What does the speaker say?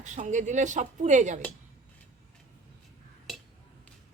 সঙ্গে দিলে সব পুড়ে যাবে।